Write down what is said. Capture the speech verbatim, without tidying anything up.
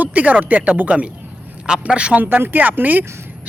সত্যিকার অর্থে একটা বোকামি। আপনার সন্তানকে আপনি।